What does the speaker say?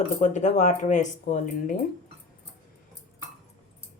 కొద్ది కొద్దిగా వాటర్ వేసుకోవాలండి.